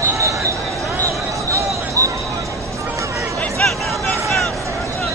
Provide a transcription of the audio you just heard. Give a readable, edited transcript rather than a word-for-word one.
Base out now, base out.